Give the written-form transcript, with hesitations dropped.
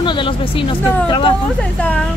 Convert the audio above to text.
Uno de los vecinos que trabajan. Todos están.